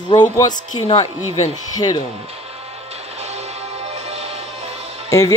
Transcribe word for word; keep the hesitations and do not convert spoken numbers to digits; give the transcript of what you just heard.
Robots cannot even hit him. And if you